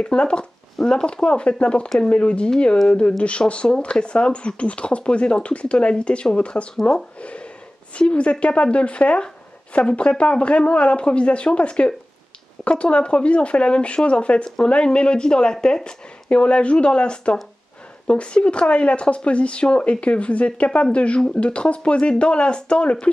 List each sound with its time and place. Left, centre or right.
0.0 s speech: left
6.7 s speech: centre
7.2 s speech: left